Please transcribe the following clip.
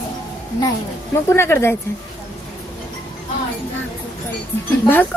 नाही. मग कुणाकडे जायचं? भाकू.